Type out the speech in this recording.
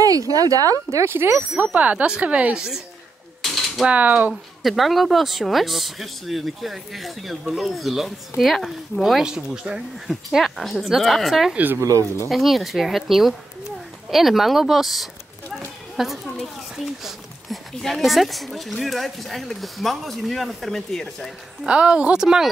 Hey, nou Daan, deurtje dicht. Hoppa, dat is geweest. Wauw. Het mangobos, jongens. We gisteren in de kerk richting het beloofde land. Ja, mooi. Dat was de woestijn. Ja, dat achter. Is het beloofde land. En hier is weer het nieuw. In het mangobos. Wat? Een beetje stinken. Is het? Wat je nu ruikt is eigenlijk de mango's die nu aan het fermenteren zijn. Oh, rotte mango.